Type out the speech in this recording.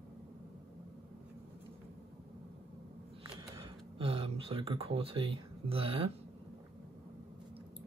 So good quality there.